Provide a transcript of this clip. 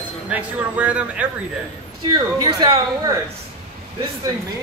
Makes you want to wear them every day. Drew, here's how it works. This thing.